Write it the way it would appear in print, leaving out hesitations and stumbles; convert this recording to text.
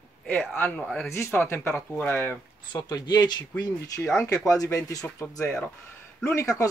E resistono a temperature sotto i 10, 15, anche quasi 20 sotto zero. L'unica cosa